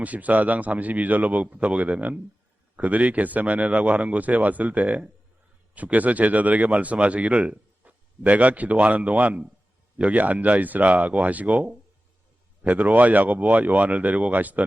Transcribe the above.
14장 32절로부터 보게 되면 그들이 겟세마네라고 하는 곳에 왔을 때 주께서 제자들에게 말씀하시기를 내가 기도하는 동안 여기 앉아 있으라고 하시고 베드로와 야고보와 요한을 데리고 가시더니.